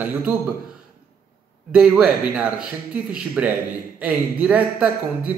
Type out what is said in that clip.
YouTube dei webinar scientifici brevi e in diretta con